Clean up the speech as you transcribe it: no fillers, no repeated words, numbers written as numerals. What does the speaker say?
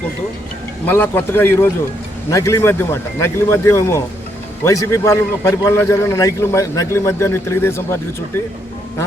మళ్ళా కొత్తగా ఈరోజు నకిలీ మద్యం అంట. నకిలీ మద్యం ఏమో వైసీపీ పరిపాలన జరిగిన నకిలీ మద్యాన్ని తెలుగుదేశం పార్టీకి చుట్టి.